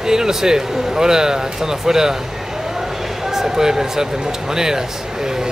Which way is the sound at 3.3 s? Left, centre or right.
Centre.